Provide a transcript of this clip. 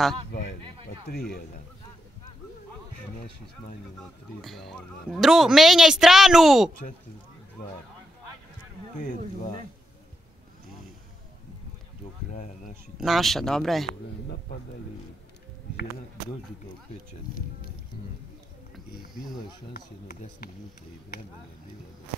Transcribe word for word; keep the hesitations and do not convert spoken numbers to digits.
dva jedan, pa tri jedan. I naši smanjili na tri dva, onda Dru, menjaj stranu! četiri dva, pet dva i do kraja naši Naša, dobro je. Napadali, jedan, dođu do pet četiri. I bilo je šanse jedno deset minuta i vremena je bilo da.